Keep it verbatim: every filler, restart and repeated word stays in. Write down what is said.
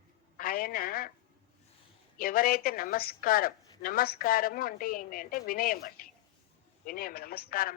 ఆయన ఎవరైతే నమస్కారం, నమస్కారము అంటే ఏమి అంటే వినయం అండి, వినయం. నమస్కారం.